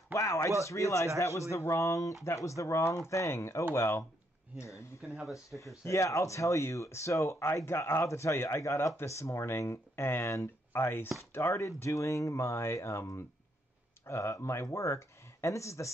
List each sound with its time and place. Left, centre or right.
0.1 s a sound: left
0.7 s speech: left
5.9 s speech: left
11.6 s speech: left